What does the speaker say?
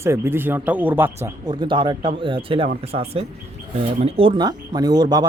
বিদেশি নটটা ওর বাচ্চা, ওর কিন্তু আরও একটা ছেলে আমার কাছে আছে, মানে ওর না, মানে ওর বাবা।